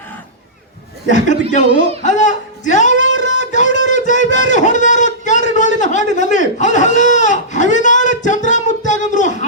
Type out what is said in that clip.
ಯಾಕಂತ ಕೇಳು. ಹೌದು. ಜಾವೂರ ಗೌಡರು ಜೈಬೇರಿ ಹೊಡೆದಾರು ಕೇಳ್ರಿ ಡೊಳ್ಳಿನ ಹಾಡಿನಲ್ಲಿ. ಹೌದು ಹೌದು. ಹಾವಿನಾಳ ಚಂದ್ರ ಮುತ್ತಾಗಂದ್ರು.